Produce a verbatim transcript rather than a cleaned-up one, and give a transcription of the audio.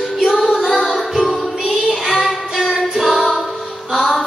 Your love put me at the top of.